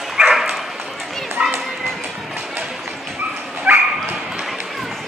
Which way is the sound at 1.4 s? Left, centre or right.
Right.